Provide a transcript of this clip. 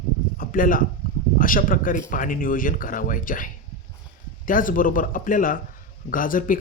आपल्याला अशा प्रकारे पाणी नियोजन करावायचे आहे. त्याचबरोबर आपल्याला गाजर पीक.